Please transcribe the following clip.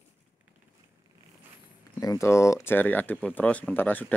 Ini untuk Cherry Adiputro sementara sudah